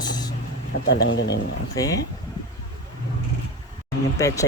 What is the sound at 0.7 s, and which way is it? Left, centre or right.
Speech, left.